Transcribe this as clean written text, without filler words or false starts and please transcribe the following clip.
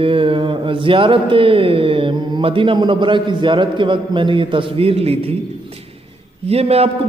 ज़ियारत Medina Munawwara की ज़ियारत के वक्त मैंने ये तस्वीर ली थी। ये मैं आपको।